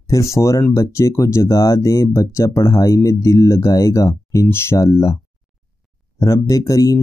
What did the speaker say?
फिर फ़ौरन बच्चे को जगा दें, बच्चा पढ़ाई में दिल लगाएगा इंशाअल्लाह। रब्बे करीम।